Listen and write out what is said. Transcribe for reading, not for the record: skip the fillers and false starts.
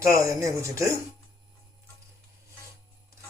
எண்ணெயை ஊற்றிட்டு.